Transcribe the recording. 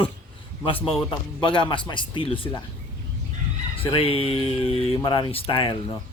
Mas mautak, baga mas maestilo sila. Si Ray maraming style, no?